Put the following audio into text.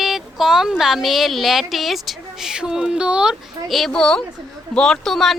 কম দামে লেটেস্ট, সুন্দর এবং বর্তমান।